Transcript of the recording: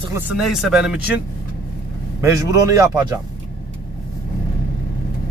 Mantıklısı neyse benim için mecbur onu yapacağım.